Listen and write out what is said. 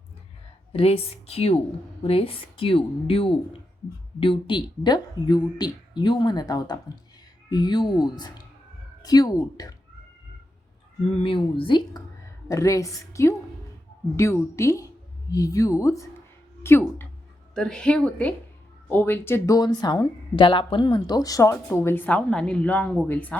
Rescue, rescue, due, duty, D U T, U म्हणत आहोत आपण. Use, cute, music, rescue, duty, use, cute. तर हे होते ओवेलचे दोन साऊंड, ज्याला आपण म्हणतो short vowel sound आणि long vowel sound.